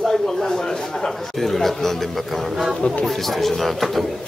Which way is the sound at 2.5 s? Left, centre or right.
Centre.